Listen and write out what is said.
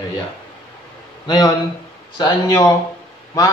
Area. Ngayon, saan nyo